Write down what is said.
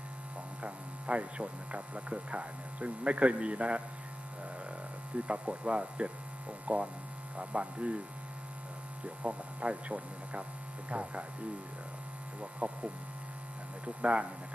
ของทางภาคเอกชนนะครับ และเครือข่ายเนี่ยซึ่งไม่เคยมีนะฮะ ที่ปรากฏว่า7องค์กรสถาบันที่ เกี่ยวข้องกับทางภาคเอกชนนี่นะครับ เป็นเครือข่ายที่เรียกว่าครอบคลุม ในทุกด้านเนี่ยนะ